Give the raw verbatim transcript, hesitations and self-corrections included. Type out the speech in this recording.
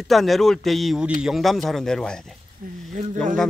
일단 내려올 때 이 우리 영담사로 내려와야 돼. 음, 영담.